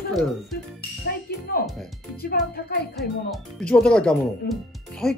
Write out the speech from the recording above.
最近の一番高い買い物。一番高い買い物。最